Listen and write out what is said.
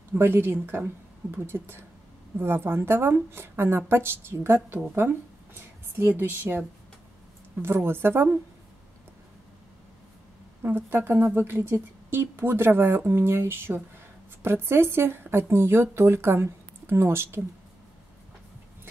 Балеринка будет в лавандовом. Она почти готова. Следующая в розовом. Вот так она выглядит. И пудровая у меня еще в процессе, от нее только ножки.